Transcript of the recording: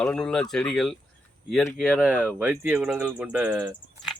பலனுள்ள செடிகள், இயற்கையான வைத்திய குணங்கள் கொண்ட.